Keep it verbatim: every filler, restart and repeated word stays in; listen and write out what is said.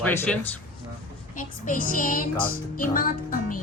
Patient. Next patient, Imad Amin.